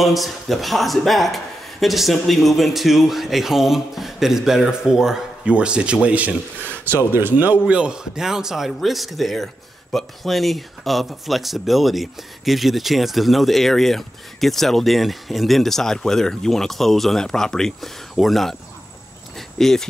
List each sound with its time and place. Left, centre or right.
0.0 s a man's voice: centre
6.6 s speech: centre
7.1 s a man's voice: right
7.6 s a man's voice: centre
19.3 s a sound: centre